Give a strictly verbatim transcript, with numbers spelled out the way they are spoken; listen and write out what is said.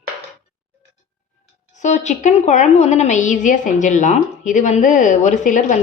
So chicken குழம்பு வந்து நம்ம ஈஸியாக செஞ்சிடலாம். இது வந்து ஒரு சிலர் வந்து.